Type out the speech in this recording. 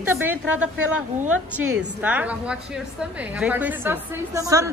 Também entrada pela rua Thiers, tá? Pela rua Thiers também, a partir das 6 da manhã. Só não.